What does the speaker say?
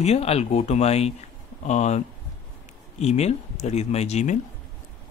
Here I'll go to my email, that is my Gmail.